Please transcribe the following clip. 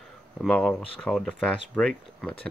The model is called the Fastbreak. I'm a 10